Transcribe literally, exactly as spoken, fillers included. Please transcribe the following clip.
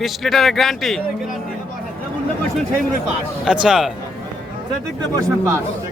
বিশ লিটারের গ্যারান্টি। আচ্ছা। সেদিক দিয়ে বসবেন পাস।